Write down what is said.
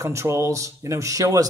controls, you know, show us.